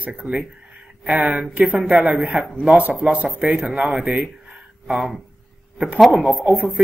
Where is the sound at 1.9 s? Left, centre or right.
Right.